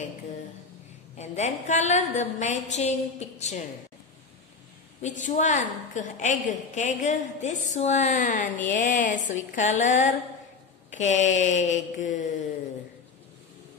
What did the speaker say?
Kege. And then color the matching picture. Which one? Keh, ege, kege. This one. Yes, we color kege.